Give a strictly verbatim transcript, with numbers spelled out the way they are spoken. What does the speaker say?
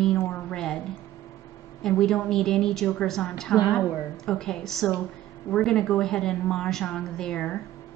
Or red. And we don't need any jokers on top. Flower. Okay, so we're gonna go ahead and mahjong there.